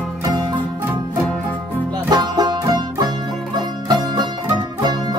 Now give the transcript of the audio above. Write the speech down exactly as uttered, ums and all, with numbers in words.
(no speech)